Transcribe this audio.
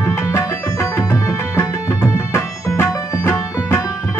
(no speech)